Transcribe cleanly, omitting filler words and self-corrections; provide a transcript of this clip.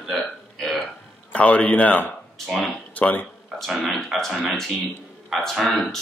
That, yeah. How old are you now? 20. 20? I turned 19. I turned